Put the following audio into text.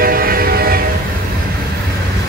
(no speech)